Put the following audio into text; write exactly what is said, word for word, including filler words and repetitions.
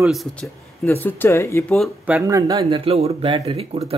சுவிட்சு. இந்த சுவிட்சை இப்போது பெர்மனண்ட்டாக இந்த இடத்துல ஒரு பேட்டரி கொடுத்துறேன்.